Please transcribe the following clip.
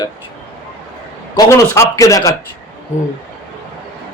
যাচ্ছে, কখনো সাপকে দেখাচ্ছে।